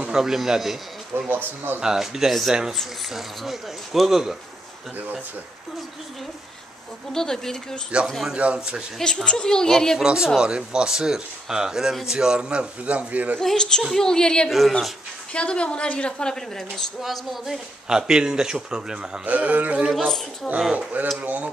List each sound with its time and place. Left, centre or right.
0.2 s speech: centre
1.3 s speech: right
1.8 s speech: centre
7.1 s a child's voice: centre
8.4 s speech: right
9.0 s a child's voice: centre
9.9 s speech: centre; by 13.4 s right
13.4 s a child's voice: centre
17.0 s speech: centre
17.8 s speech: centre
19.2 s speech: right
20.0 s a child's voice: centre
20.7 s speech: right